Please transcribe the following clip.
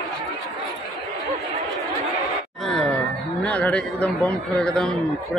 ᱩᱱᱟᱹᱜ ᱜᱷᱟᱹᱲᱤᱡ ᱮᱠᱫᱚᱢ ᱵᱚᱢ ᱴᱷᱩ ᱮᱠᱫᱚᱢ ᱯᱩᱨᱟᱹ᱾